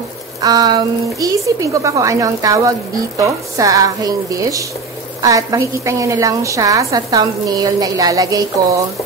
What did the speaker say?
Iisipin ko pa kung ano ang tawag dito sa aking dish. At makikita nyo na lang siya sa thumbnail na ilalagay ko.